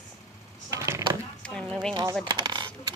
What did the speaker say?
I'm moving all the tops.